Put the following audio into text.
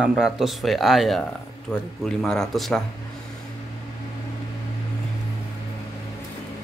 600 VA ya, 2500 lah.